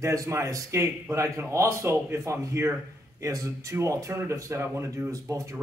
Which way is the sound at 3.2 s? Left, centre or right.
Right.